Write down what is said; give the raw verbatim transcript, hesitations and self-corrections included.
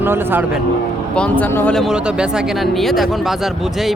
হলে ছাড়বেন। পঞ্চান্ন হলে মূলত বেচা কেনার নিয়ে এখন বাজার বুঝেই।